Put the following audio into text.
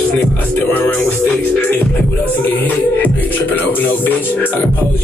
Nigga, I still run around with sticks. Nigga play with us and get hit. I ain't tripping over no bitch. I got pose.